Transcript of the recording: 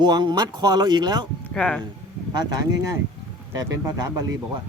บ่วงมัดคอเราอีกแล้ว ค่ะ ภาษาง่าย ๆ แต่เป็นภาษาบาลีบอกว่า